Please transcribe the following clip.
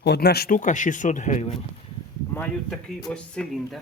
Одна штука 600 гривень. Маю такий ось циліндр.